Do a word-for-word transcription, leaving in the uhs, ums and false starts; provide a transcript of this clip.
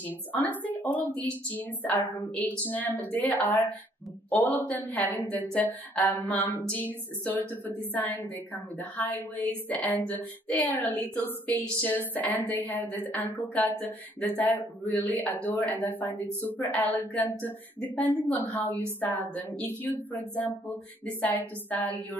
Jeans. Honestly, all of these jeans are from H and M. They are all of them having that uh, mom jeans sort of a design. They come with a high waist and they are a little spacious, and they have that ankle cut that I really adore, and I find it super elegant depending on how you style them. If you, for example, decide to style your